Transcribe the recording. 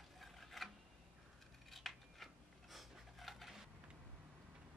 (no speech)